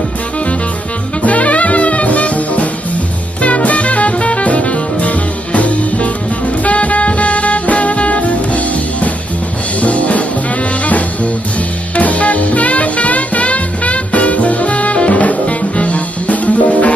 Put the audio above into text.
(no speech)